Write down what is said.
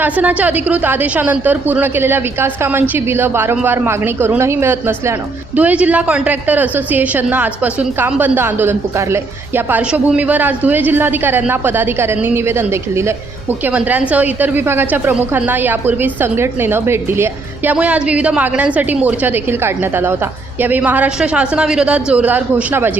शासनाच्या अधिकृत आदेशानंतर पूर्ण केलेल्या विकास कामांची बिलं वारंवार मागणी करूनही मिळत नसल्यानं धुळे जिल्हा कॉन्ट्रॅक्टर असोसिएशननं आजपासून काम बंद आंदोलन पुकारलंय. या पार्श्वभूमीवर आज धुळे जिल्हाधिकाऱ्यांना पदाधिकाऱ्यांनी निवेदन देखील दिलंय. मुख्यमंत्र्यांसह इतर विभागाच्या प्रमुखांना यापूर्वी संघटनेनं भेट दिली आहे. यामुळे आज विविध मागण्यांसाठी मोर्चा देखील काढण्यात आला होता. यावेळी महाराष्ट्र शासनाविरोधात जोरदार घोषणाबाजी.